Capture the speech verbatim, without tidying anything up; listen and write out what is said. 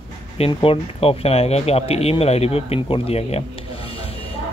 Pin code का option आएगा कि आपकी ईमेल आईडी पे पिन कोड दिया गया।